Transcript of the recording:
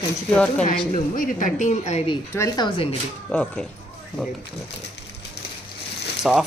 Pure Kanchi. Handloom ఇది. 13, ఇది 12,000 ఇది. Okay. Soft.